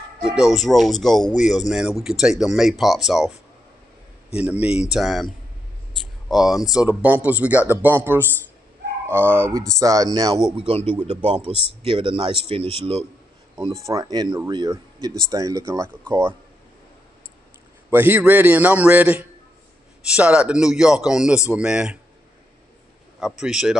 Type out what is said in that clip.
With those rose gold wheels, man, and we could take them Maypops off in the meantime. So the bumpers, we got the bumpers. We decide now what we're going to do with the bumpers. Give it a nice finished look on the front and the rear. Get this thing looking like a car. But he ready and I'm ready. Shout out to New York on this one, man. I appreciate